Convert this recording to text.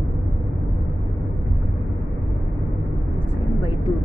Saan ba ito?